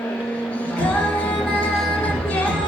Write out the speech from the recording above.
이거.